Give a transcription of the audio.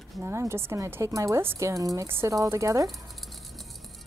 And then I'm just going to take my whisk and mix it all together.